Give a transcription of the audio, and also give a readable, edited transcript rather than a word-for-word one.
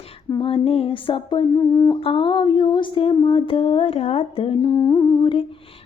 મને સપનું આવ્યું છે મધરાતનું રે.